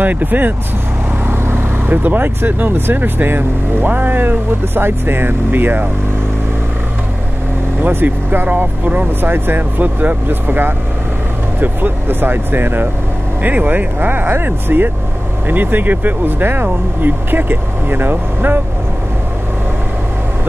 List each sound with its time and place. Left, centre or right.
0.0 s speech: right
7.8 s speech: right